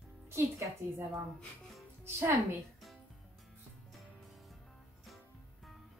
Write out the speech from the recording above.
KitKat íze van. Semmi.